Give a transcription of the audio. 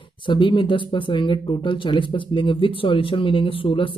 सभी में 10 प्रश्न आएंगे, टोटल 40 प्रश्न मिलेंगे, विथ सॉल्यूशन मिलेंगे 16।